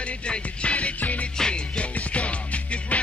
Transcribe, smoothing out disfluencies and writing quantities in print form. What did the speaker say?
Down your chinny, chinny, chin. Yo, it's coming. It's